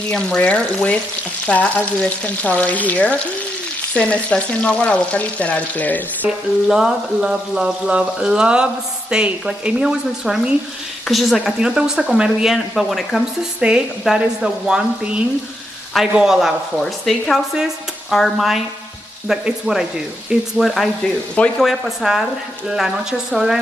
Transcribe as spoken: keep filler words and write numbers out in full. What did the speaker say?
Medium rare with fat, as you guys can tell right here. Se me está haciendo agua la boca literal, plebes. I love, love, love, love, love steak. Like, Amy always makes fun of me because she's like, "A ti no te gusta comer bien." But when it comes to steak, that is the one thing I go all out for. Steakhouses are my, like, it's what I do. It's what I do. Hoy que voy a pasar la noche sola.